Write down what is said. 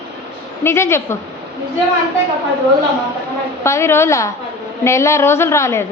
నిజం చెప్పు. నిజం అంటే ఇక 10 రోజులు. 10 రోజుల? నెల రోజులు రాలేదు.